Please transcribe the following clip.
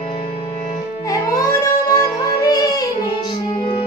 এমন মাধবী নিশি।